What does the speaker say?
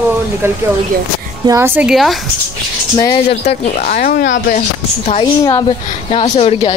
वो निकल के उड़ गया, यहाँ से गया। मैं जब तक आया हूँ यहाँ पे था ही नहीं, यहाँ पे, यहाँ से उड़ गया।